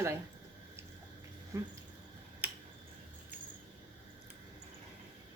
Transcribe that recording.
ร่อย